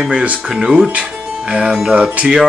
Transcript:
Name is Knut, and TR.